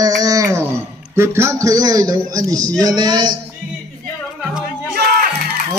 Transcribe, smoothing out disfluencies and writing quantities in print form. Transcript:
Kut khan khoi oi lo ani sia le.